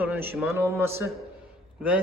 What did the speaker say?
Shimano olması ve